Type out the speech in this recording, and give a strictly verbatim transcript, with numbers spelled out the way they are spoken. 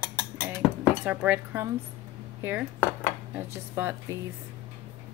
Egg. These are breadcrumbs here. I just bought these.